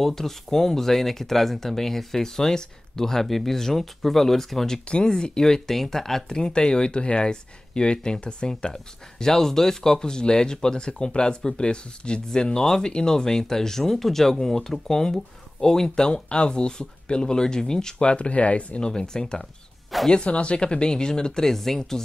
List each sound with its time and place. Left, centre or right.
0.0 s speech: centre
4.8 s speech: left; by 6.3 s centre
6.3 s speech: left
8.7 s speech: centre
18.0 s speech: left
18.8 s speech: left
20.1 s speech: left
21.5 s speech: centre